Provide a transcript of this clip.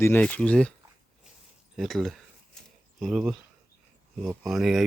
નાખ્યું છે એટલે બરોબર. પાણી આવી.